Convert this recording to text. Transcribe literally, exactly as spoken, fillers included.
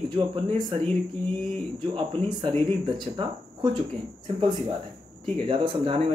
जो अपने शरीर की जो अपनी शारीरिक दक्षता खो चुके हैं। सिंपल सी बात है, ठीक है, ज़्यादा समझाने।